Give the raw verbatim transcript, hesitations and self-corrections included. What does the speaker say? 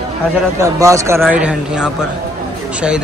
हज़रत अब्बास का right hand यहाँ पर शहीद।